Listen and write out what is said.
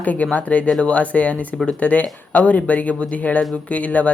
ಆಕೆಗೆ ಮಾತ್ರ ಇದೆಲ್ಲವೂ ಅಸಹ್ಯ ಅನಿಸಿಬಿಡುತ್ತದೆ. ಅವರಿಬ್ಬರಿಗೆ ಬುದ್ಧಿ ಹೇಳಬೇಕು, ಇಲ್ಲವಾದರೆ.